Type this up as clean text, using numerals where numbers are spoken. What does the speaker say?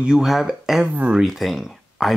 You have everything. I